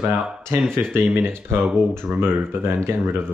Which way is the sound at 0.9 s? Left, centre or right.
Right.